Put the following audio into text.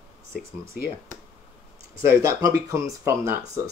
6 months a year. So that probably comes from that sort of